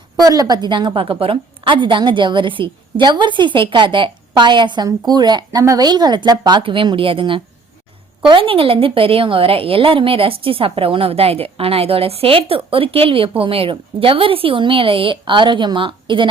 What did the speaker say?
பொருளை பத்தி தாங்க பார்க்க போறோம். அதுதாங்க ஜவ்வரிசி. ஜவ்வரிசி சேர்க்காத பாயாசம், கூழை நம்ம வெயில் காலத்துல பார்க்கவே முடியாதுங்க. குழந்தைங்கள்லேருந்து பெரியவங்க வர எல்லாருமே ரசிச்சு சாப்பிட்ற உணவு தான் இது. ஆனால் இதோட சேர்த்து ஒரு கேள்வி எப்பவுமே எழும், ஜவ்வரிசி உண்மையிலேயே ஆரோக்கியமா? இது